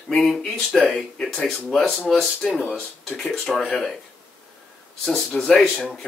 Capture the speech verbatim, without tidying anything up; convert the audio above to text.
Meaning each day it takes less and less stimulus to kickstart a headache. Sensitization can